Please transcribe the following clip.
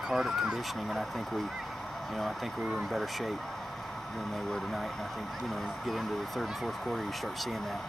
Hard at conditioning, and I think we were in better shape than they were tonight. And I think, you know, get into the third and fourth quarter, you start seeing that.